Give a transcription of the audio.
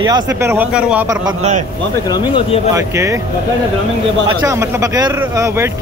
यहाँ से फिर होकर वहाँ पर बनता है, वहाँ पे ग्रामिंग होती है। ओके, बाकायदा ग्रामिंग के बाद। अच्छा, मतलब बगैर वेट।